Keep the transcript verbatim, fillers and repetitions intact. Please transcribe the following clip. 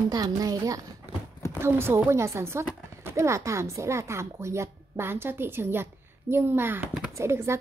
Thảm này đấy ạ, thông số của nhà sản xuất, tức là thảm sẽ là thảm của Nhật, bán cho thị trường Nhật, nhưng mà sẽ được gia.